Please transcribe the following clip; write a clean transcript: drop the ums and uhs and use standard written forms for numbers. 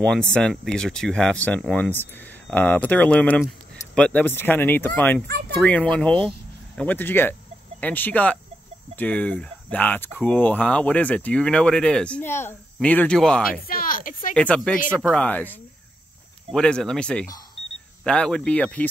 1 cent. These are two half cent ones, but they're aluminum. But that was kind of neat to find three in one hole. And what did you get? And she got, dude, that's cool, huh? What is it? Do you even know what it is? No. Neither do I. It's like it's a big surprise. What is it? Let me see. That would be a piece.